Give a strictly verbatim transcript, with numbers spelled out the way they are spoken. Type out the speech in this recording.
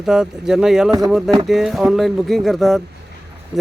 ज्यांना यायला जमत नाही ते ऑनलाईन बुकिंग करतात.